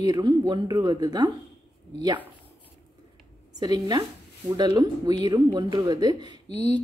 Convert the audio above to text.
உயிரும் ஒன்றுவது தான் யா. சரிங்களா? உடலும் உயிரும் ஒன்றுவது. ஈ.